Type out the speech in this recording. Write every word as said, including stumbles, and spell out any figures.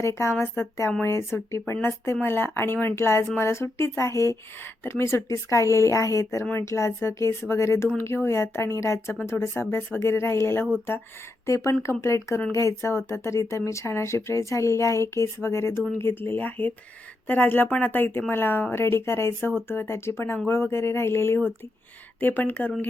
काम असतात, त्यामुळे सुट्टी पण नसते मला. आणि म्हटलं आज मला सुट्टीच आहे, तर मी सुट्टीच काढलेली आहे. तर म्हटलं आज केस वगैरे धुवून घेऊयात आणि राजचा पण थोडासा अभ्यास वगैरे राहिलेला होता, ते पण कंप्लीट करून घ्यायचा होता. तर इथं मी छान अशी फ्रेश झालेली आहे, केस वगैरे धुवून घेतलेले आहेत. तर राजला पण आता इथे मला रेडी करायचं होतं, त्याची पण आंघोळ वगैरे राहिलेली होती, ते पण करून.